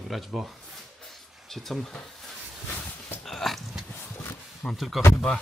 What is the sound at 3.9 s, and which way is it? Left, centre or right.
Horse, left.